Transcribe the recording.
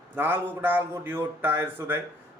నాలుగు నాలుగు new tyres ఉన్నాయి.